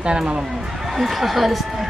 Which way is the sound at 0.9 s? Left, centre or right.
Centre.